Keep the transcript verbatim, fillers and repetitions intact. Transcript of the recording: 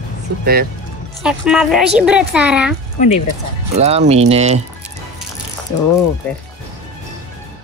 Super! Și acum vreau și brățara. Unde-i brățara? La mine. Super!